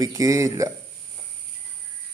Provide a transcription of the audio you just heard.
ലഭിക്കുകയില്ല.